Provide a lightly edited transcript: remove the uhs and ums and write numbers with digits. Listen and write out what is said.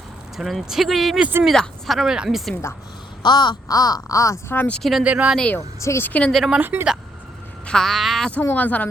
저는 책을 믿습니다. 사람을 안 믿습니다. 사람 시키는 대로 안 해요. 책이 시키는 대로만 합니다. 다 성공한 사람.